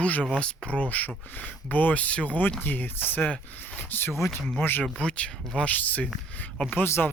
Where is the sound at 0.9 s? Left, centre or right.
Left.